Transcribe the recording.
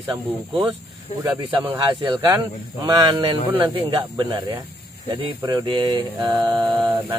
Bisa bungkus, udah bisa menghasilkan, manen pun nanti enggak benar ya. Jadi periode.